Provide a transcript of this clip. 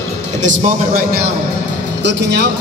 In this moment right now, looking out.